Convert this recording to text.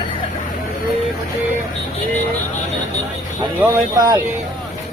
Hariom Mahipal.